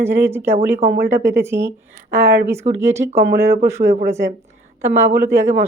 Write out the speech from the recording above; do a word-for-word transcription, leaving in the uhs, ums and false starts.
ঝেড়ে কেবলই কম্বলটা পেতেছি, আর বিস্কুট গিয়ে ঠিক কম্বলের ওপর শুয়ে পড়েছে। তা মা বললো তুই আগে।